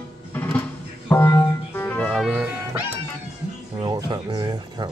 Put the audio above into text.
Not having it. I don't know what's happening here. Can't.